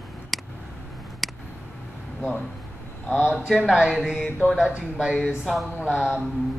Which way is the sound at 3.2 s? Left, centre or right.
Centre.